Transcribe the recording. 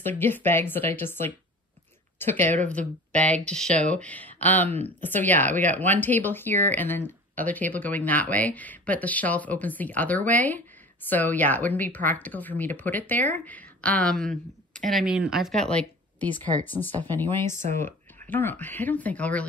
The gift bags that I just like took out of the bag to show. So yeah, we got one table here and then other table going that way, but the shelf opens the other way. So yeah, it wouldn't be practical for me to put it there. And I mean, I've got like these carts and stuff anyway, so I don't know. I don't think I'll really